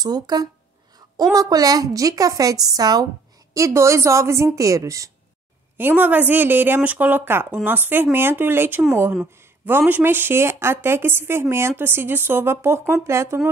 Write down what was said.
Açúcar, uma colher de café de sal e 2 ovos inteiros. Em uma vasilha iremos colocar o nosso fermento e o leite morno. Vamos mexer até que esse fermento se dissolva por completo no